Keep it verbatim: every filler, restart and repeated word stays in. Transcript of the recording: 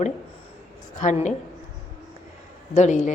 આપણે ખાંડને દળી.